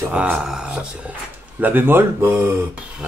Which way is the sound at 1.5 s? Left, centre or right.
Right.